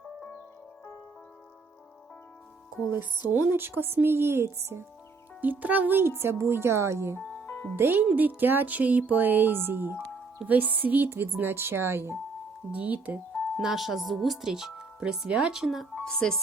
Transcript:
Коли сонечко сміється і травиця буяє, День дитячої поезії весь світ відзначає. Діти, наша зустріч присвячена.